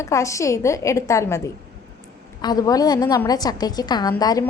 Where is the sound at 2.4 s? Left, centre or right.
Centre.